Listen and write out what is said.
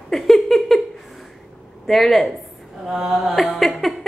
There it is.